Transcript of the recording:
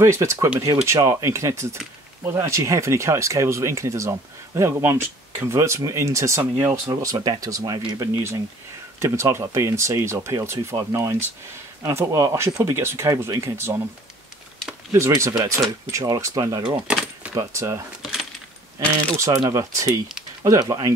Various bits of equipment here which are N connected. Well, I don't actually have any coax cables with N connectors on. I think I've got one which converts them into something else, and I've got some adapters and what have you. I've been using different types like BNCs or PL259s, and I thought, well, I should probably get some cables with N connectors on them. There's a reason for that too, which I'll explain later on. But and also another T. I do have like